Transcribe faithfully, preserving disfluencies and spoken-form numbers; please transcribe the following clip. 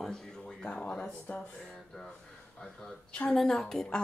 Got all that stuff. Trying to knock it out.